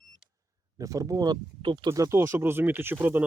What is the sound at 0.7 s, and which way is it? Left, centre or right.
Speech, right.